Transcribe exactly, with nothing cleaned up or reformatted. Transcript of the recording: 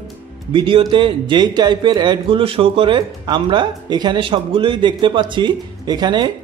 ভিডিওতে যেই টাইপের অ্যাডগুলো শো করে আমরা এখানে সবগুলোই দেখতে পাচ্ছি। এখানে।